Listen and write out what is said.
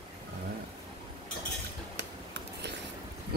Đó.